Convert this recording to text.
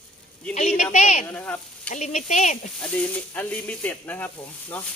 ยินดีนำเสนอนะครับ Unlimited Unlimited นะครับผมเนาะ